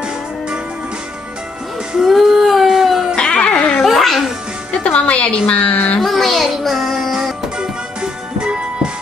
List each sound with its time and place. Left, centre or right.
2.0 s female singing: centre
3.3 s dog: left
3.8 s music: centre
4.9 s a woman's voice: left
5.9 s child singing: centre
7.5 s music: right